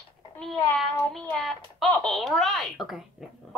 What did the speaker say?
Meow, meow. All right. Okay, next one.